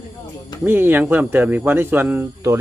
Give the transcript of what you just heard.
มีอหยังเพิ่มเติมอีกว่าในส่วนตัว